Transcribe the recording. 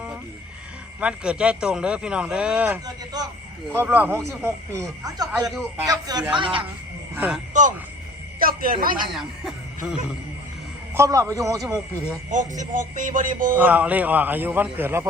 วันเกิดยายตรงเด้อพี่น้องเด้อ เกิดจะต้อง ครบรอบ 66 ปี เอาเจ้าเกิด อายุ เจ้าเกิดมาอย่าง ต้องเจ้าเกิดมาอย่าง ครบรอบอายุ 66 ปีเด้ 66 ปีบริบูรณ์ เลขออกอายุวันเกิดแล้ว